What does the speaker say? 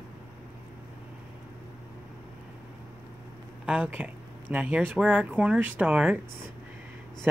Okay, now here's where our corner starts.